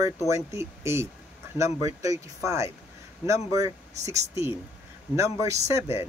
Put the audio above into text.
28, number 35, number 16, number 7.